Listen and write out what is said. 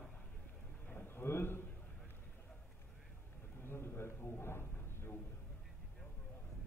La Creuse, le cousin de Balbo, Petit.